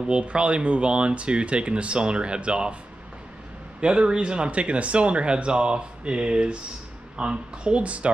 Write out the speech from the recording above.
We'll probably move on to taking the cylinder heads off. The other reason I'm taking the cylinder heads off is on cold start.